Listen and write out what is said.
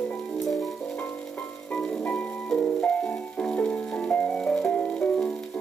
(no speech)